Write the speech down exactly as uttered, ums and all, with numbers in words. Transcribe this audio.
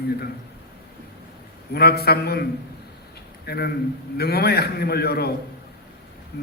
문학산문에는 능엄의 학림을 열어.